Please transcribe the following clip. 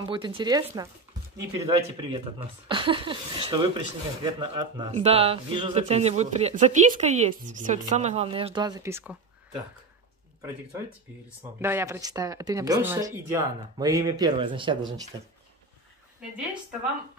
Будет интересно. И передавайте привет от нас, что вы пришли конкретно от нас. Да, Так, вижу записку. Татьяне будет приятно. Записка есть. Все, это самое главное, я ждала записку. Так, продиктовать тебе или снова? Давай я прочитаю, а ты меня поснимаешь. Леша и Диана. Мое имя первое, значит, я должен читать. Надеюсь, что вам